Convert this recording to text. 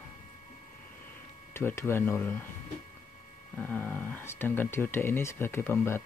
220. Nah, sedangkan dioda ini sebagai pembatas.